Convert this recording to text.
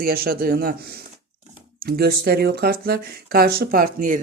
Yaşadığını gösteriyor kartlar. Karşı partnerin.